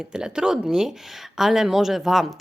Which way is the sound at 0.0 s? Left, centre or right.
Centre.